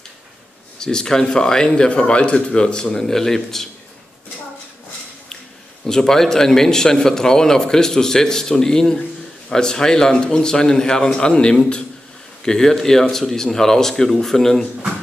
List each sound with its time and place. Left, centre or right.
0.7 s speech: centre
5.9 s speech: centre